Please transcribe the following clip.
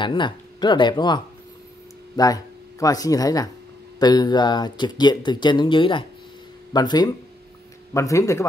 Ảnh nè, rất là đẹp đúng không? Đây, các bạn sẽ nhìn thấy nè, từ trực diện từ trên đến dưới đây. Bàn phím thì các bạn.